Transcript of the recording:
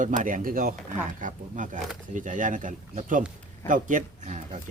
ถมาแดงคือเก่า ค่ะ ครับผมมากับสวิจารณญาณในการรับชม97 97